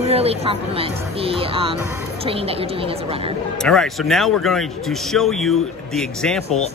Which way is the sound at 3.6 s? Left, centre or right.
Centre.